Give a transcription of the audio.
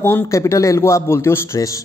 Upon capital L को आप बोलते हो स्ट्रेस।